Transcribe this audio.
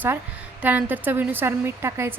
त्यानंतर चवीनुसार मीठ टाकायचं.